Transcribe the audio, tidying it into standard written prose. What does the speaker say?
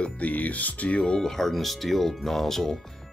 The steel, hardened steel nozzle.